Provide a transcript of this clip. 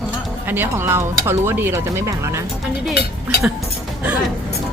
อันนี้ของเราพอรู้ว่าดีเราจะไม่แบ่งแล้วนะ อันนี้ดี